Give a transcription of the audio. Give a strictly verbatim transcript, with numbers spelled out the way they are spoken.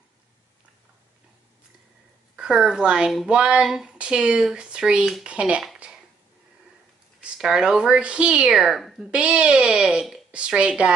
Curve line one, two, three, connect. Start over here, big straight diagonal.